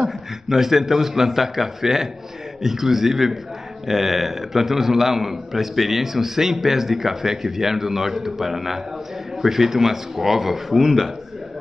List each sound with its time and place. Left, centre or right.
0.5 s a man's voice: centre